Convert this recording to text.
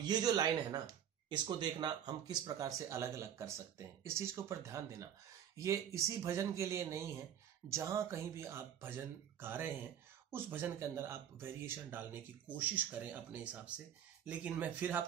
ये जो लाइन है ना, इसको देखना हम किस प्रकार से अलग अलग कर सकते हैं, इस चीज के ऊपर ध्यान देना। ये इसी भजन के लिए नहीं है, जहां कहीं भी आप भजन गा रहे हैं उस भजन के अंदर आप वेरिएशन डालने की कोशिश करें अपने हिसाब से। लेकिन मैं फिर आप।